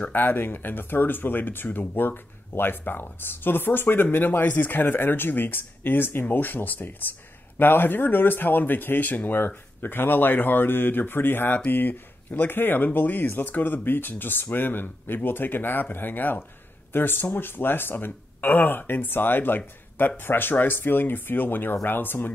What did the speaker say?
You're adding, and the third is related to the work-life balance. So the first way to minimize these kind of energy leaks is emotional states. Now, have you ever noticed how on vacation where you're kind of lighthearted, you're pretty happy, you're like, hey, I'm in Belize, let's go to the beach and just swim and maybe we'll take a nap and hang out. There's so much less of an inside, like that pressurized feeling you feel when you're around someone.